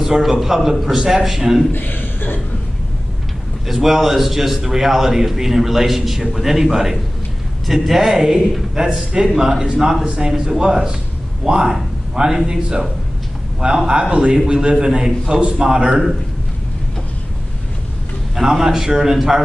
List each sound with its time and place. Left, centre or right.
0.0 s a man's voice: centre
1.7 s a man's voice: left
3.6 s a man's voice: centre
10.0 s a man's voice: right
10.3 s a man's voice: centre
18.3 s a man's voice: centre